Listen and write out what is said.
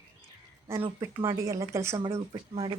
ನಾನು ಉಪ್ಪಿಟ್ಟು ಮಾಡಿ ಎಲ್ಲ ಕೆಲಸ ಮಾಡಿ ಉಪ್ಪಿಟ್ಟು ಮಾಡಿ.